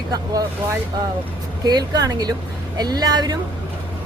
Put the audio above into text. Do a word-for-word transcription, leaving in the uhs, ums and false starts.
ക- വ- വാ- ആ, കേൾക്കുകയാണെങ്കിലും എല്ലാവരും.